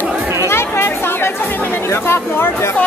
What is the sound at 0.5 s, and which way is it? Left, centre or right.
Chatter, left.